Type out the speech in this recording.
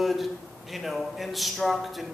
you know, instruct and